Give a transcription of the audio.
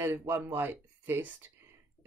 One white fist.